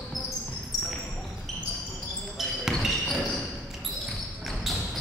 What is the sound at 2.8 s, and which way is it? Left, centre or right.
Basketball bounce, centre.